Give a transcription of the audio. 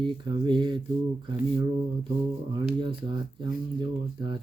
Bhikkhave dukkhanirodho ariyasaccaṃ: yo